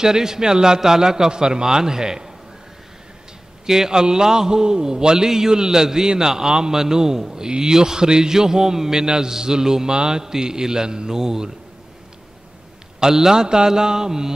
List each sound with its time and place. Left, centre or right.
0.0 s a man's voice: centre
3.6 s a man's voice: centre
13.0 s a man's voice: centre